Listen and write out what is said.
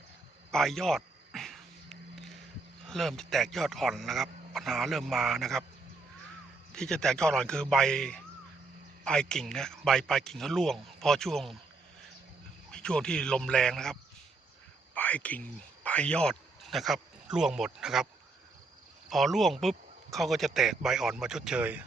ปลายยอด เริ่มจะแตกยอดอ่อนนะครับ ปัญหาเริ่มมานะครับ ที่จะแตกยอดอ่อนคือใบ ปลายกิ่งนะใบปลายกิ่งเขาร่วงพอช่วงที่ลมแรงนะครับ ปลายกิ่งปลายยอดนะครับร่วงหมดนะครับ พอร่วงปุ๊บเขาก็จะแตกใบอ่อนมาชดเชย